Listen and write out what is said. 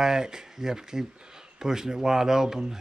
Back. You have to keep pushing it wide open.